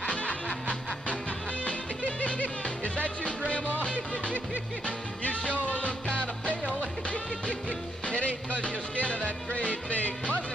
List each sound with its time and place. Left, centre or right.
0.0 s music: left
1.6 s music: left
5.5 s music: left